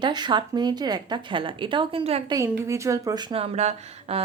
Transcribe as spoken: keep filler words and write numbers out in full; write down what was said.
এটা ষাট মিনিটের একটা খেলা। এটাও কিন্তু একটা ইন্ডিভিজুয়াল প্রশ্ন আমরা।